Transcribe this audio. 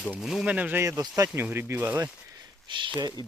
Додому. Ну, у мене вже є достатньо грибів, але ще і.